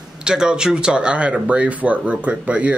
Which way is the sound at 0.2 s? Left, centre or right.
Centre.